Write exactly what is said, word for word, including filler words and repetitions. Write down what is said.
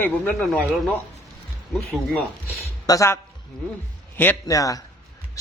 ผมนั้นหน่อยแล้วเนาะมันสูงอ่ะ ตาซัก หืม เฮ็ดเนี่ย